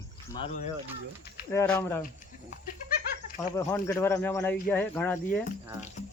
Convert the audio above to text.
મારું રહેવા દીજો. એ રામ રામ. હવે સોનગઢ વાળા મહેમાન આવી ગયા છે ઘણા દીએ. હા.